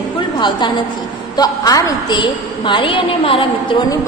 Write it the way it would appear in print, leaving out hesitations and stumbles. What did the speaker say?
બિલકુલ ભાવતા નથી. તો આ રીતે મારી અને મારા મિત્રોની.